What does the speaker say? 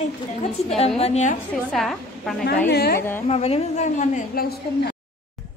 नोंसिनियाबो सेसा बानायबाय। ओमफ्राय दा माबानो मोजां मानो ब्लाउसफोरना।